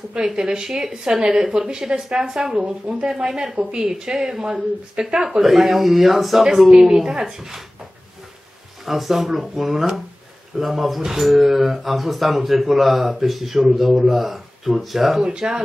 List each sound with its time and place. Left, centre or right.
0.1 s speech: centre
2.6 s a woman's voice: right
3.1 s a woman's voice: centre
5.4 s speech: centre
8.8 s speech: centre
15.2 s speech: centre